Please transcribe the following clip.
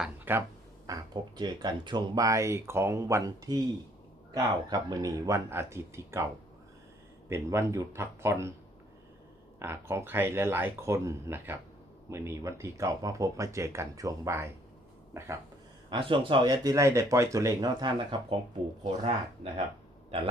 ครับพบเจอกันช่วงบ่ายของวันที่ 9 ครับมื้อนี้วันอาทิตย์ที่9เป็นวันหยุดพักผ่อน ของใครหลายๆคนนะครับมื้อนี้วันที่9มาพบมาเจอกันช่วงบ่าย นะครับ ช่วงเช้าแอดติไลได้ปล่อยตัวเลขแนวทางนะครับของปู่โคราชนะครับแต่